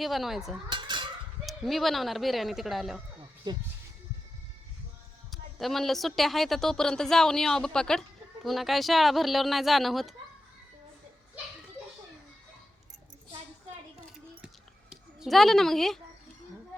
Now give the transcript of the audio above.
हे बनवायचं, मी बनवणार बिर्याणी तिकडं आल्यावर. तर म्हणलं सुट्ट्या आहे तर तोपर्यंत जाऊन यावं बाप्पाकड, पुन्हा काय शाळा भरल्यावर नाही जाणं होत. झालं ना मग हे?